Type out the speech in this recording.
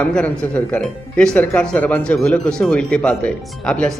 कामगारांचं सरकार आहे. हे सरकार सर्वांचं भलं कसं होईल ते पाहतंय. आपल्या.